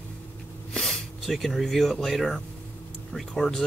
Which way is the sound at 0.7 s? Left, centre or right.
Centre.